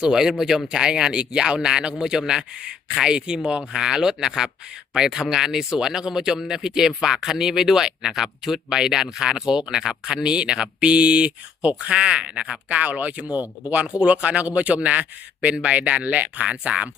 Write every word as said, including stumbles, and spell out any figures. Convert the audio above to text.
สวยคุณผู้ชมใช้งานอีกยาวนานนะคุณผู้ชมนะ ใครที่มองหารถนะครับ ไปทำงานในสวนนะคุณผู้ชมนะพี่เจมส์ฝากคันนี้ไว้ด้วยนะครับ ชุดใบดันคานโค้กนะครับคันนี้นะครับ ปี หกสิบห้า นะครับ เก้าร้อย ชั่วโมง อุปกรณ์คู่รถเขานะคุณผู้ชมนะ เป็นใบดันและผาน สาม